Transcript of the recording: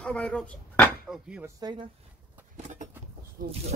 Oh, mijn rocks. Ook hier wat stenen.